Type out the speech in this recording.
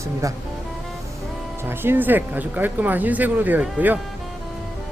있습니다. 자, 흰색, 아주 깔끔한 흰색으로 되어 있고요.